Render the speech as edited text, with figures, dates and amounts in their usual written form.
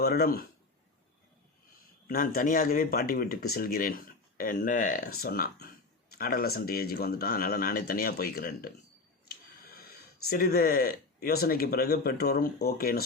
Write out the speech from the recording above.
வருடம் நான் தனியாகவே பாட்டி வீட்டுக்கு செல்கிறேன் என்று சொன்னான். அடலசன்ட் ஏஜுக்கு வந்துட்டான், அதனால் நானே தனியாக போய்க்கிறேன்ட்டு. சிறிது யோசனைக்கு பிறகு பெற்றோரும் ஓகேன்னு.